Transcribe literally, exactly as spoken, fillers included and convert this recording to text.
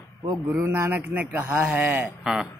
वो गुरु नानक ने कहा है। हाँ।